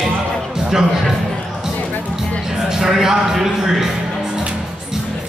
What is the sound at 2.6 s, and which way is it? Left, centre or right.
Speech, centre.